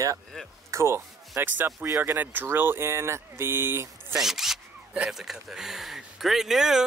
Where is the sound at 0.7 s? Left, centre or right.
Right.